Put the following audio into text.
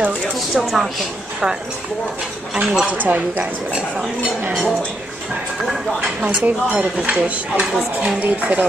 So he's still talking, but I needed to tell you guys what I thought. And my favorite part of this dish is this candied fiddle.